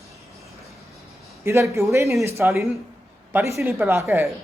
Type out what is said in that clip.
இதற்கு உதயநிதி ஸ்டாலின் பரிசீலிப்பதாக.